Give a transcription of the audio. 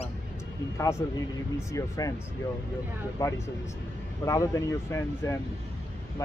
In Castle Hill, you miss your friends, your buddies, obviously. But other than your friends and